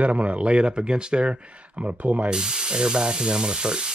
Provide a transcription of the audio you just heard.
Then I'm going to lay it up against there. I'm going to pull my air back, and then I'm going to start.